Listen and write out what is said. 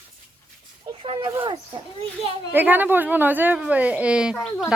এখানে বসো। এখানে বসবো না, যে।